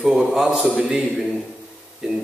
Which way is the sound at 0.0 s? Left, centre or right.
Centre.